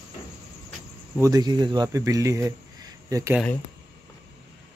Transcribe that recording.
वो देखिए गाइस, वहाँ पे बिल्ली है या क्या है।